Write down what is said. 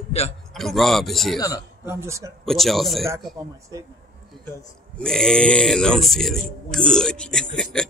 Yeah. And Rob is here. No. But I'm just gonna, What y'all think? Back up on my statement because Man, I'm feeling good.